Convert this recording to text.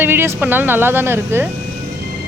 Videos பண்ணாலும் நல்லா தானே இருக்குது.